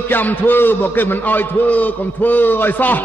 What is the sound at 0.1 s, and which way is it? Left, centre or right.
A man's voice, left.